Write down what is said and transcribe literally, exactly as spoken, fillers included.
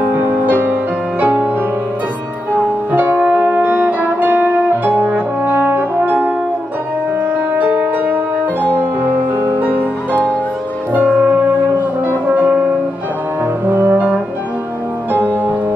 (no speech)